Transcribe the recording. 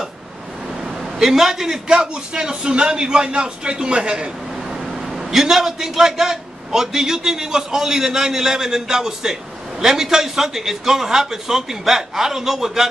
Imagine if God would send a tsunami right now straight to Manhattan. You never think like that? Or do you think it was only the 9/11 and that was it? Let me tell you something. It's going to happen something bad. I don't know what God